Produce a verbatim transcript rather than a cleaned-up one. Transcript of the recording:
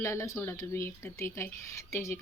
मुलाला सोडा तुम्ही, एक तर ते काय त्याचे.